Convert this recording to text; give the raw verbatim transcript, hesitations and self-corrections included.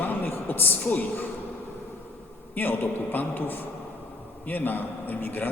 Od swoich, nie od okupantów, nie na emigracji.